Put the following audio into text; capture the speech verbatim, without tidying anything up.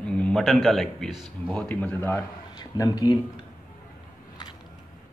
Mutton का leg piece, बहुत ही मज़ेदार, नमकीन।